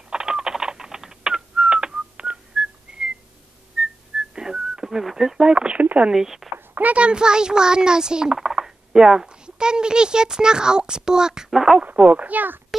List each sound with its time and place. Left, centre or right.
0.1 s a sound: centre
2.5 s whistling: centre
3.8 s whistling: centre
5.1 s speech: centre
5.5 s speech: right
6.1 s speech: centre
6.8 s speech: right; by 11.8 s centre
11.8 s speech: right